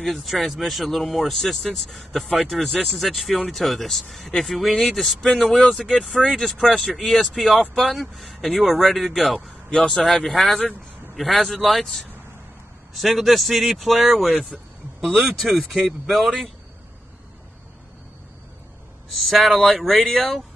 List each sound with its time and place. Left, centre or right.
0.0 s speech: centre
9.7 s speech: centre
15.4 s speech: centre
19.1 s speech: centre